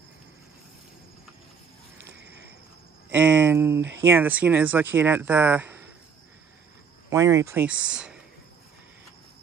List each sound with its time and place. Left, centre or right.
2.0 s a sound: right
3.1 s speech: centre
7.1 s speech: centre